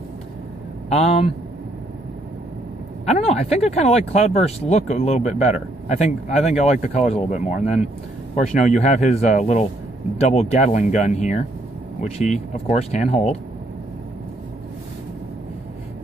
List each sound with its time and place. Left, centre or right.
0.8 s speech: left
3.1 s speech: left